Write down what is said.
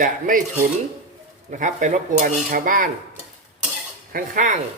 จะไม่ฉุน นะครับ ไปรบกวนชาวบ้าน ข้างๆ